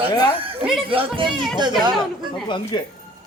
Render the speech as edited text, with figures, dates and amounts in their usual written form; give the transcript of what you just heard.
తప్పు అందుకే.